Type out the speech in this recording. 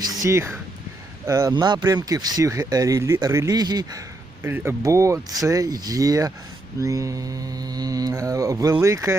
Всіх напрямків, всіх релігій, бо це є велике.